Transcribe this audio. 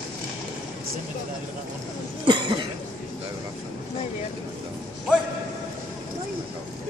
Hoi.